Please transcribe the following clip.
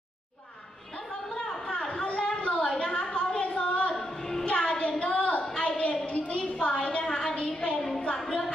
และสำหรับค่ะท่านแรกเลยนะคะขอเรียนเชิญ Gardner Identity Fight นะคะ อันนี้เป็นจากเรื่อง